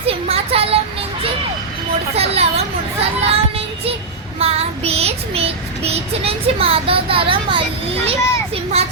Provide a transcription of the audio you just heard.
సింహాచలం నుంచి ముడసర్లోవ, ముడసర్లోవ నుంచి మా బీచ్, బీచ్ నుంచి మాధవధార, మళ్ళీ.